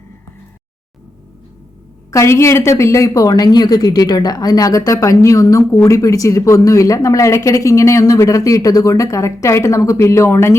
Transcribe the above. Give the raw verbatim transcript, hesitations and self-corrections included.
കഴുകിയെടുത്ത pillow ഇപ്പോൾ ഉണങ്ങിയൊക്കെ കിട്ടിയിട്ടുണ്ട്. അതിനകത്തെ പഞ്ഞിയൊന്നും കൂടി പിടിച്ചിരിപ്പൊന്നുമില്ല. നമ്മൾ ഇടയ്ക്കിടയ്ക്ക് ഇങ്ങനെ ഒന്ന് വിടർത്തിയിട്ടത് കൊണ്ട് കറക്റ്റായിട്ട് നമുക്ക് പില്ലോ ഉണങ്ങി.